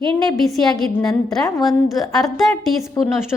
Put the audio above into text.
ಎಣ್ಣೆ ಬಿಸಿಯಾಗಿದ್ದ ನಂತರ ಒಂದು ಅರ್ಧ ಟೀ ಸ್ಪೂನಷ್ಟು.